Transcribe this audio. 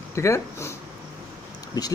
ठीक है। पिछले।